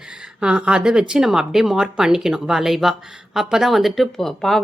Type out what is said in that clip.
அதை வச்சு நம்ம அப்படியே மார்க் பண்ணிக்கணும் வளைவாக. அப்போ தான் வந்துட்டு.